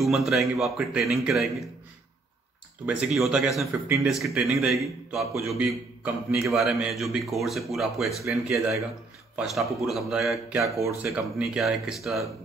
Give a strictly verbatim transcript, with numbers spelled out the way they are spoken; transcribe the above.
Two month रहेंगे वो आपके ट्रेनिंग के रहेंगे। तो बेसिकली होता क्या है, इसमें फिफ्टीन डेज़ की ट्रेनिंग रहेगी। तो आपको जो भी कंपनी के बारे में, जो भी कोर्स है पूरा आपको एक्सप्लेन किया जाएगा। फर्स्ट आपको पूरा समझाएगा क्या कोर्स है, कंपनी क्या है, किस तरह।